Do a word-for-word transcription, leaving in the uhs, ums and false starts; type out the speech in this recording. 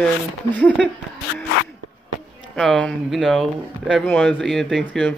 Um, you know, everyone's eating Thanksgiving.